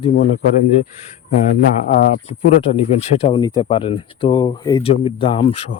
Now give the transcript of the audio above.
মনে করেন যে না আপনি পুরোটা নেবেন, সেটাও নিতে পারেন। তো এই জমির দাম সহ।